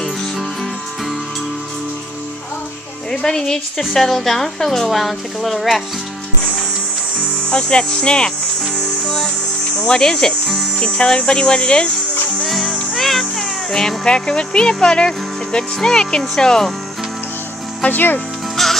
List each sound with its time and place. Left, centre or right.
3.1 s speech: centre
7.4 s speech: centre
9.8 s speech: centre
12.4 s music: centre
12.9 s speech: centre
17.9 s speech: left
18.6 s music: centre